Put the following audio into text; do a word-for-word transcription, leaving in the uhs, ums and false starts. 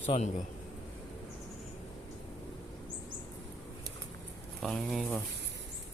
ซ่อนอยู่ ฝั่งนี้มีป่ะ